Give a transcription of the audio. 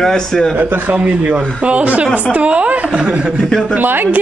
Себе. Это хамелеон. Волшебство? Магия?